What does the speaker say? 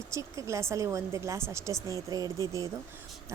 ಚಿಕ್ಕ ಗ್ಲಾಸಲ್ಲಿ ಒಂದು ಗ್ಲಾಸ್ ಅಷ್ಟೇ ಸ್ನೇಹಿತರೆ ಹಿಡ್ದಿದ್ದು ಇದು.